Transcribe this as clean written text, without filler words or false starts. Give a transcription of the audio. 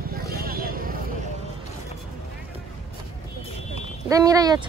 De mira ya.